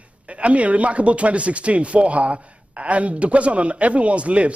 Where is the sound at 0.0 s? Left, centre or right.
Right.